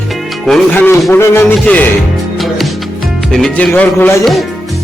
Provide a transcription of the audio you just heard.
কোনখানে, উপরে না নিচে? নিচের ঘর খোলা যায়।